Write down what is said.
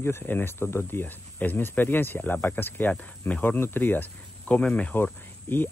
En estos 2 días. Es mi experiencia, las vacas quedan mejor nutridas, comen mejor y